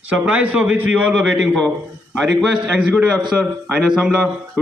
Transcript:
Surprise for which we all were waiting for. I request Executive Officer INS Hamla to